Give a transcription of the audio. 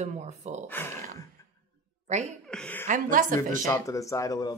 The more full I am, right? I'm less efficient. This off to the side a little.